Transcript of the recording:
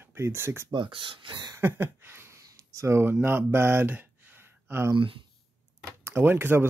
Paid $6. So not bad. I went because I was